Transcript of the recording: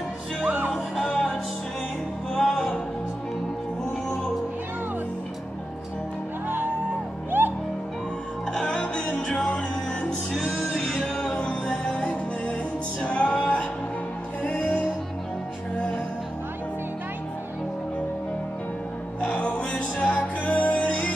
Your heart-shaped box. I've been drawn into your magnetic trap. I wish I could.